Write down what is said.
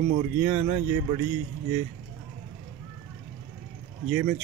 मुर्गियां हैं ना, ये बड़ी, ये मैं।